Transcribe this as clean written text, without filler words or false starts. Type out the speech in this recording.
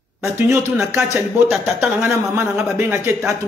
Bato nyonso na kati ya libota, tata na ngai na mama na ngai babengaki tatu.